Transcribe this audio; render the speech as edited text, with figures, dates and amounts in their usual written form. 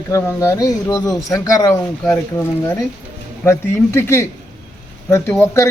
కార్యక్రమం కానీ, ఈరోజు శంఖారావం కార్యక్రమం కానీ ప్రతి ఇంటికి ప్రతి ఒక్కరికి.